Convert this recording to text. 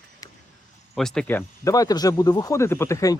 Ось таке. Давайте вже буду виходити потихеньку.